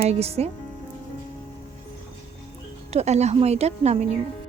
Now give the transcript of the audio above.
হয়ে গেছে। তো এলা হামা এটাক নামে নিমু।